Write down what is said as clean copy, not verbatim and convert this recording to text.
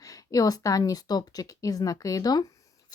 І останній стовпчик із накидом.